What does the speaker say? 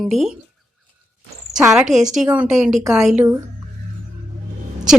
చాలా టేస్టీగా ఉంటాయండి కాయలు.